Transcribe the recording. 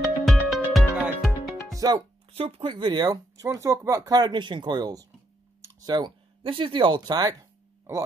Guys, so super quick video. Just want to talk about car ignition coils. So this is the old type. A lot